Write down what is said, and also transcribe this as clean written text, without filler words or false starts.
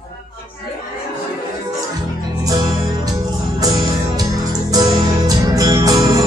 (no speech)